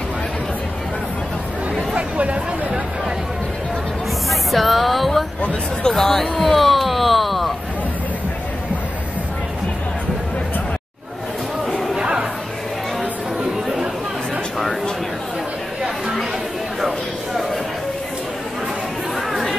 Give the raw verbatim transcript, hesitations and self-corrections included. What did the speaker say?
So Well, this is the line. Cool. He's in charge here.